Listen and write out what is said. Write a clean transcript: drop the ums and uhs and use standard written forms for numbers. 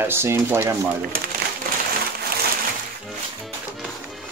It seems like I might have.